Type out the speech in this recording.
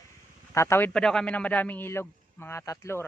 Tatawid pa daw kami ng madaming ilog, mga tatlo or